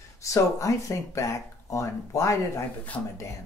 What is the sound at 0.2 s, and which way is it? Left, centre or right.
Speech, left.